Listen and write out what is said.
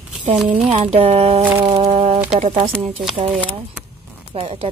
Dan ini ada kertasnya juga ya, ada.